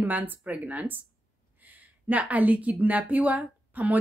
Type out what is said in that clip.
Months pregnant na alikidnapiwa pamoja.